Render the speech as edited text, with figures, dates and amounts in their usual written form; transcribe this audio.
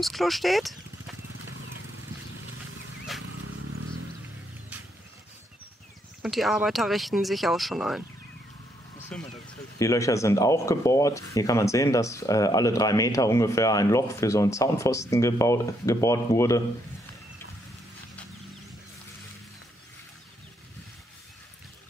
Klo steht. Und die Arbeiter richten sich auch schon ein. Die Löcher sind auch gebohrt. Hier kann man sehen, dass alle 3 Meter ungefähr ein Loch für so einen Zaunpfosten gebohrt wurde.